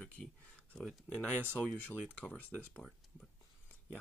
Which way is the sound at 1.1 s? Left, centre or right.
Left.